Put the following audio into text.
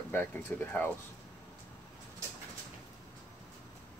Back into the house.